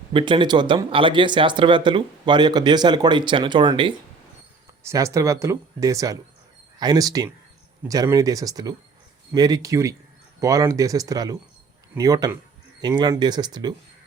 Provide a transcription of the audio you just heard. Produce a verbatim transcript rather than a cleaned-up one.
బిట్లన్నీ చూద్దాం. అలాగే శాస్త్రవేత్తలు, వారి యొక్క దేశాలు కూడా ఇచ్చాను, చూడండి. శాస్త్రవేత్తలు, దేశాలు. Einstein Germany దేశస్థుడు, Marie Curie Poland దేశస్థురాలు, Newton England దేశస్థుడు.